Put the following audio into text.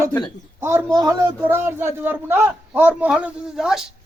আর মহলে তোরা আর যাইতে পারবো না। আর মহলে যদি যাস।